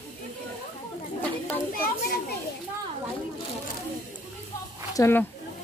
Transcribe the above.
चलो।